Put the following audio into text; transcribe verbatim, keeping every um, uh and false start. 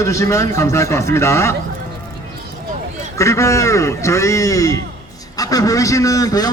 주시면 감사할 것 같습니다. 그리고 저희 앞에 보이시는 대형